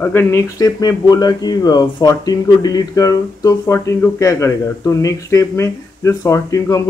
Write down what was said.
अगर next step में बोला कि 14 को डिलीट करो तो 14 को क्या करेगा, तो नेक्स्ट स्टेप में जो 14 को हमको।